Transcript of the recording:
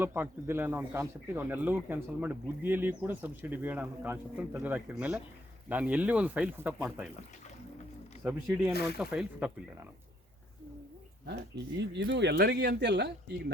ಆಗ್ತಿದ್ದಿಲ್ಲ ಅನ್ನೋ ಒಂದು ಕಾನ್ಸೆಪ್ಟಿಗೆ ಅವನ್ನೆಲ್ಲವೂ ಕ್ಯಾನ್ಸಲ್ ಮಾಡಿ, ಬುದ್ಧಿಯಲ್ಲಿ ಕೂಡ ಸಬ್ಸಿಡಿ ಬೇಡ ಅನ್ನೋ ಕಾನ್ಸೆಪ್ಟನ್ನು ತೆಗೆದಾಕಿದ ಮೇಲೆ ನಾನು ಎಲ್ಲಿ ಒಂದು ಫೈಲ್ ಪುಟಪ್ ಮಾಡ್ತಾ ಇಲ್ಲ. ಸಬ್ಸಿಡಿ ಅನ್ನುವಂಥ ಫೈಲ್ ಪುಟಪ್ ಇಲ್ಲ ನಾನು. ಇದು ಎಲ್ಲರಿಗೆ ಅಂತೆಲ್ಲ ಈಗ.